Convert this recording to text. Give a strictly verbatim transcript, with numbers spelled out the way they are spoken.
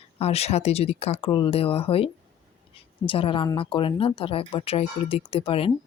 আর সাথে যদি কাঁকরোল দেওয়া হয়, যারা রান্না করেন না তারা একবার ট্রাই করে দেখতে পারেন।